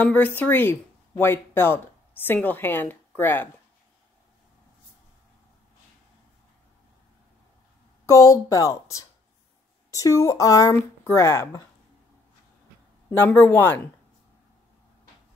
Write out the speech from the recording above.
Number 3 white belt, single hand grab. Gold belt, two arm grab. Number 1.